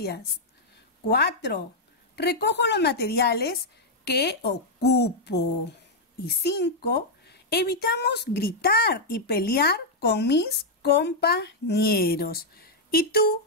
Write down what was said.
4. Recojo los materiales que ocupo. Y 5. Evitamos gritar y pelear con mis compañeros. ¿Y tú?